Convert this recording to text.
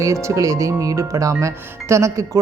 முயற்சிகள் எதையும் ஈடுபடாமல் தனக்கு.